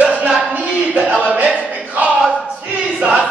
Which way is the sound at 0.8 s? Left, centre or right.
Right.